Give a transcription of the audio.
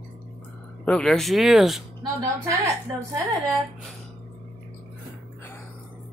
Look, there she is. No, don't say that. Don't say that, Dad.